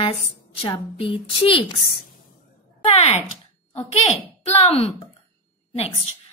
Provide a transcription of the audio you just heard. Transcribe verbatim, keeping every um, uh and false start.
Has chubby cheeks. Fat. Okay, plump. Next.